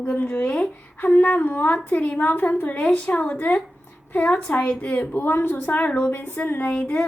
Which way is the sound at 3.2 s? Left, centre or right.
Left.